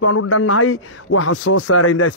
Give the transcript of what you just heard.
Baan u dhannahay, waxaan soo saaraynaa.